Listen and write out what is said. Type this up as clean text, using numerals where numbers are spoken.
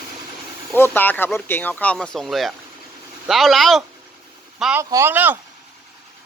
โอ้ ตาขับรถเก๋งเอาข้าวมาส่งเลยอะ เรามาเอาของเร็ว